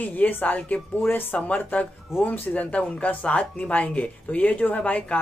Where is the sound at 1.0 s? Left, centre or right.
Left.